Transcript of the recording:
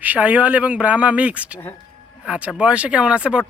শাহিওয়াল এবং ব্রাহ্মা মিক্সড। আচ্ছা, বয়সে কেমন আছে?